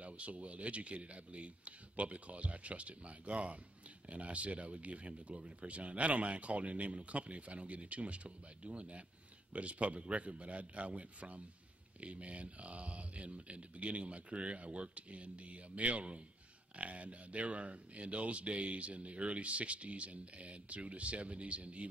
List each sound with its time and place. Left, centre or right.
0.0 s speech: right